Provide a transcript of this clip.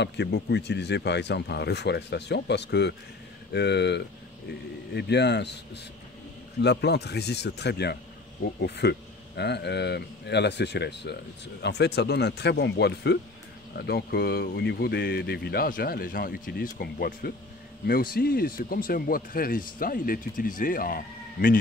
Qui est beaucoup utilisé par exemple en reforestation parce que eh bien, la plante résiste très bien au feu, hein, et à la sécheresse. En fait, ça donne un très bon bois de feu. Donc, au niveau des villages, hein, les gens utilisent comme bois de feu. Mais aussi, comme c'est un bois très résistant, il est utilisé en menuiserie.